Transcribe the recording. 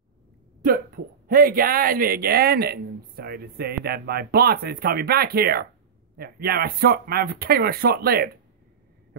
Deadpool. Hey guys, me again, and I'm sorry to say that my boss is coming back here. Yeah, my vacation was short-lived.